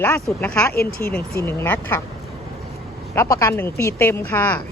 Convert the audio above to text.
ล่าสุดนะคะ NT 141 Max ค่ะ รับประกัน 1 ปีเต็มค่ะ